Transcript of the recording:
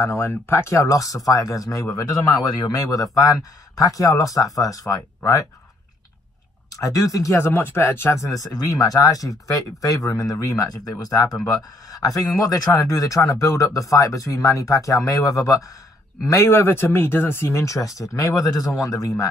And Pacquiao lost the fight against Mayweather. It doesn't matter whether you're a Mayweather fan. Pacquiao lost that first fight, right? I do think he has a much better chance in the rematch. I actually favor him in the rematch if it was to happen. But I think what they're trying to do, they're trying to build up the fight between Manny Pacquiao and Mayweather. But Mayweather, to me, doesn't seem interested. Mayweather doesn't want the rematch.